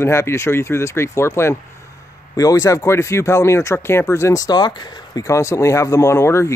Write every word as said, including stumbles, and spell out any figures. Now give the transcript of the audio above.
Than happy to show you through this great floor plan. We always have quite a few Palomino truck campers in stock. We constantly have them on order. You